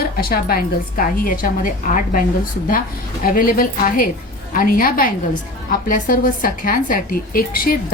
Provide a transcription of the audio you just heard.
अशा बँगल्स काही याच्यामध्ये 8 बँगल्स सुद्धा अवेलेबल आहेत आणि ह्या बँगल्स आपल्या सर्व सख्यांसाठी 110.